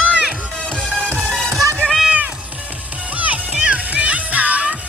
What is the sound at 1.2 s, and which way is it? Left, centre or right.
Music, centre.